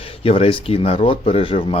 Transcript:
Єврейський народ пережив.